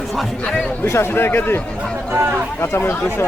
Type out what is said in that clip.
280 টাকা কেজি কাঁচামরিচ, 200।